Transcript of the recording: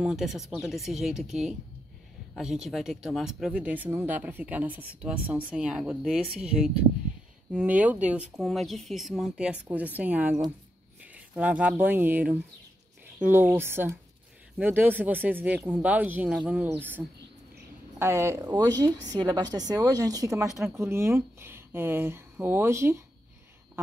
Manter essas plantas desse jeito aqui. A gente vai ter que tomar as providências. Não dá pra ficar nessa situação sem água desse jeito. Meu Deus, como é difícil manter as coisas sem água. Lavar banheiro, louça. Meu Deus, se vocês verem com um baldinho lavando louça. Hoje, se ele abastecer hoje, a gente fica mais tranquilinho. Hoje,